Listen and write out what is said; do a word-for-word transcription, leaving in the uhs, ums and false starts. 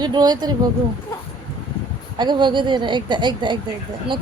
डोळे तरी बघू. अगं बघू दे ना एकदा, एकदा, एकदा, एकदा. नको.